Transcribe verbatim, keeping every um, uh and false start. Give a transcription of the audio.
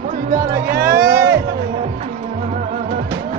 Do that again!